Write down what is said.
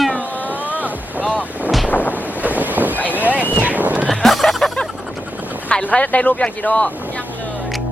ก็ ไปเลย ถ่ายได้รูปยังจีโน่ ยังเลย